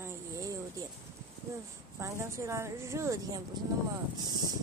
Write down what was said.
也有点。就是反正虽然热天不是那么。